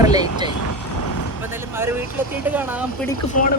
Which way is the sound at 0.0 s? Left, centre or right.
Centre.